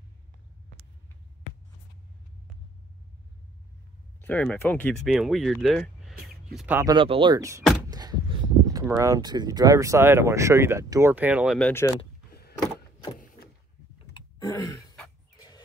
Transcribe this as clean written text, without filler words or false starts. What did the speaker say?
Sorry, my phone keeps being weird there. Keeps popping up alerts. Come around to the driver's side. I want to show you that door panel I mentioned.